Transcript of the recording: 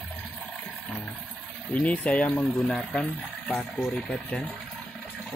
Nah, ini saya menggunakan paku ribat dan.